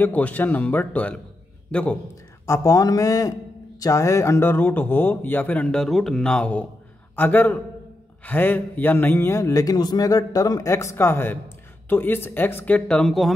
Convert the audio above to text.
Question number 12, देखो upon में चाहे अंडर रूट हो या फिर अंडर रूट ना हो, अगर है या नहीं है, लेकिन उसमें अगर टर्म x का है तो इस x के टर्म को हम।